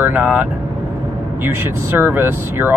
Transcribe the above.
Or not you should service your